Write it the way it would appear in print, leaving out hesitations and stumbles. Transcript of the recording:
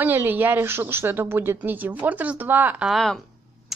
Поняли, я решил, что это будет не Team Fortress 2, а.